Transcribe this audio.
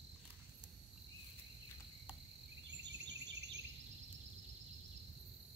(no speech)